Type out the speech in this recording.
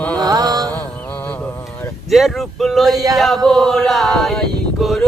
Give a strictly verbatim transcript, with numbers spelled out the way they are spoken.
যে রূপ লইয়া বড়াই।